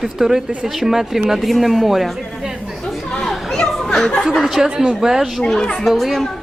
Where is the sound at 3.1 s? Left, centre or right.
Centre.